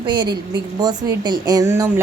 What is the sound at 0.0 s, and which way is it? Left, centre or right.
Speech, centre.